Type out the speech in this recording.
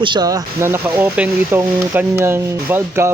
Siya na naka-open itong kanyang valve.